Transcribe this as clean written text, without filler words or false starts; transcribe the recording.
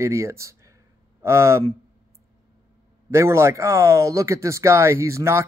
Idiots. They were like, oh, look at this guy. He's